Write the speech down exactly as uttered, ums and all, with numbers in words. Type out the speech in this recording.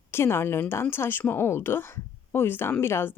Kenarlarından taşma oldu. O yüzden biraz